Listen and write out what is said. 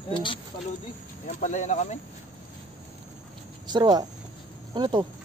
Ayan, paludi. Ayan, palaya na kami. Sarwa, ano to?